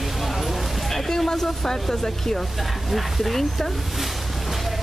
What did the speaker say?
Aí tem umas ofertas aqui, ó, de 30.